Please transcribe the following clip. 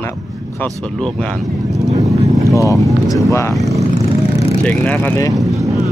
นะเข้าส่วนร่วมงาน ก็ถือว่า เจ๋งนะคันนี้